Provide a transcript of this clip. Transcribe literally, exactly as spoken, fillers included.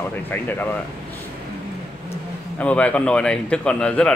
Thầy Khánh được các bác ạ. Em một vài con nồi này hình thức còn rất là.